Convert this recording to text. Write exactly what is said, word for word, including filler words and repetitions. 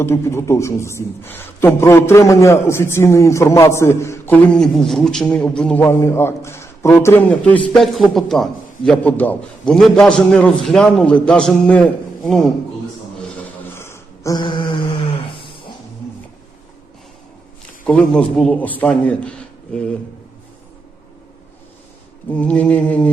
В підготовчому засіданні. Потім про отримання офіційної інформації, коли мені був вручений обвинувальний акт. Про отримання, тобто п'ять клопотань я подав. Вони навіть не розглянули, навіть не, ну, Коли саме ви зверталися? Коли в нас було останнє. Ні, ні, ні, ні.